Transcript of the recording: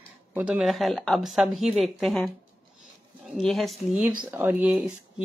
वो तो मेरा ख्याल अब सब ही देखते हैं। ये है स्लीव्स और ये इसकी।